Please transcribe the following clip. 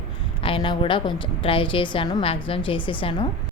అయినా కూడా కొంచెం ట్రై చేశాను, మ్యాక్సిమం చేసేసాను.